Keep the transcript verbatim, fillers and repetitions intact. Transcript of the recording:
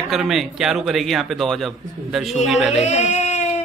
चक्कर में क्या रू करेगी यहाँ पे दौज अब दर्शोगी पहले।